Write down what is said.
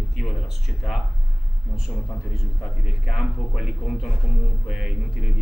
Obiettivo della società non sono tanto i risultati del campo, quelli contano comunque, è inutile.